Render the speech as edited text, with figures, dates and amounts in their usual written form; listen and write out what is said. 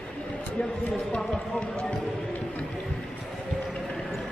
El pune spata.